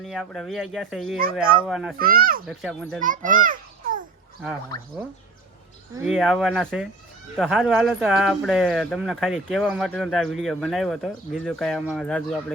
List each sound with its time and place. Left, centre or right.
0.0 s speech: centre
2.0 s a child's voice: right
2.5 s speech: centre
3.0 s a child's voice: right
4.7 s speech: centre
6.0 s speech: centre